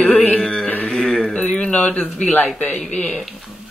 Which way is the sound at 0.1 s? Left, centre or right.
Left.